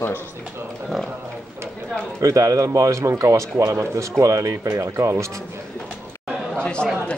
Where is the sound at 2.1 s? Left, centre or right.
Right.